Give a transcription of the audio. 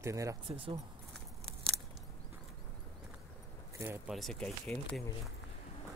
Tener acceso. Que parece que hay gente, miren.